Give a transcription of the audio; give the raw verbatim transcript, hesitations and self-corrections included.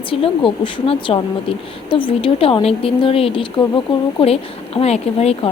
ছিল গোপুসোনার জন্মদিন। তো ভিডিওটা অনেক দিন ধরে এডিট করব করব করে আমার একেবারেই করা।